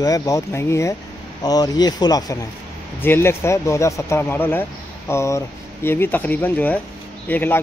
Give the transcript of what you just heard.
है बहुत महंगी है और ये फुल ऑप्शन है, GLX है, 2017 मॉडल है और ये भी तकरीबन जो है 1 लाख।